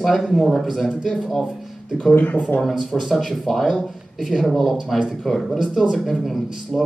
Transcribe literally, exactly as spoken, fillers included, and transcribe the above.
Slightly more representative of the coding performance for such a file if you had a well-optimized decoder, but it's still significantly slow.